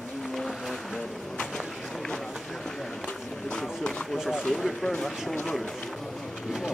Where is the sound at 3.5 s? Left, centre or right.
Centre.